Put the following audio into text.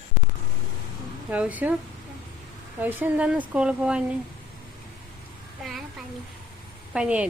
റൗഷു, റൗഷു എന്താന്ന് സ്കൂളിൽ പോവാന്? പനിയായി.